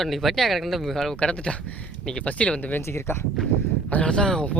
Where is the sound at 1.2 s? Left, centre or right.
Left.